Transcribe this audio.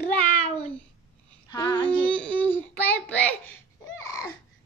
Brown. हाँ, आगे। Purple.